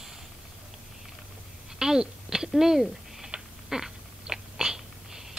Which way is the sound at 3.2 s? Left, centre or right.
Centre.